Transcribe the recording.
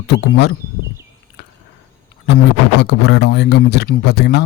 முத்துக்குமார். நம்ம இப்போ பார்க்க போகிற இடம் எங்கே அமைஞ்சிருக்குன்னு பார்த்தீங்கன்னா,